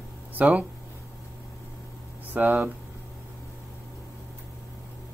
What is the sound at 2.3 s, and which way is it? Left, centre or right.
Speech, centre.